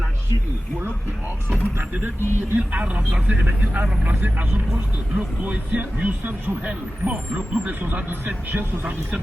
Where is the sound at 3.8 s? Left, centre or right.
Right.